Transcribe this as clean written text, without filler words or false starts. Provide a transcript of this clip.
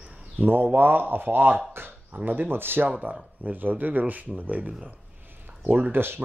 Noah of arc అన్నది మత్స్యావతారం. మీరు చదివితే తెలుస్తుంది బైబిల్లో, ఓల్డ్ టెస్ట్మెంట్.